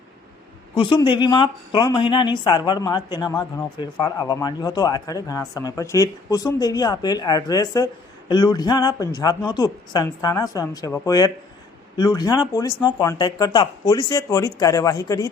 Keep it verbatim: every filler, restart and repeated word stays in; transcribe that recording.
કુસુમ દેવીમાં ત્રણ મહિનાની સારવારમાં તેનામાં ઘણો ફેરફાર આવવા માંડ્યો હતો. આખરે ઘણા સમય પછી કુસુમ દેવીએ આપેલ એડ્રેસ લુધિયાણા, પંજાબનું હતું. સંસ્થાના સ્વયંસેવકોએ લુધિયાણા પોલીસનો કોન્ટેક્ટ કરતા પોલીસે ત્વરિત કાર્યવાહી કરી.